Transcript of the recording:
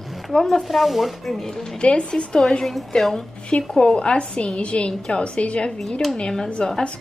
Vou mostrar o outro primeiro, né? Desse estojo, então, ficou assim, gente, ó. Vocês já viram, né? Mas, ó, as